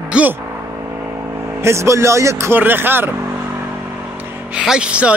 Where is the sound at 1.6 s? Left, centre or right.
Right.